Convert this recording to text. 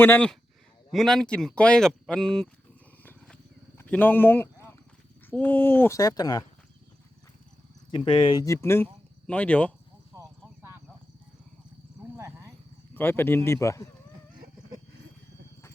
มื้อนั้นกินก้อยกับอัน พี่น้องมง โอ้แซ่บจังอ่ะ กินไปหยิบนึงน้อยเดียว ก้อยปลานิลดิบอ่ะ